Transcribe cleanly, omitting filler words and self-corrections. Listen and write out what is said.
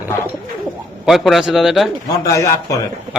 হ্যাঁ। কয় পরে আছে দাদা এটা? নটা 8 পরে।